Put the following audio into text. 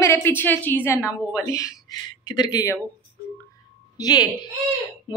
मेरे पीछे चीज़ है ना वो वाली, किधर गई है वो, ये।